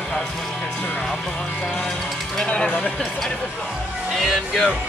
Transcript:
And go.